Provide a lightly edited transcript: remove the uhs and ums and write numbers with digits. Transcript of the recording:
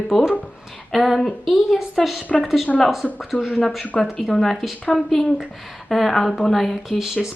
Wybór. I jest też praktyczna dla osób, którzy na przykład idą na jakiś camping albo na jakieś